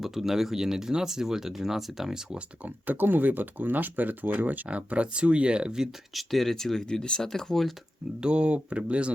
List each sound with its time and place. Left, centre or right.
0.0 s speech: centre
2.6 s speech: right
4.7 s speech: right
6.1 s speech: centre
6.8 s speech: left
8.2 s speech: right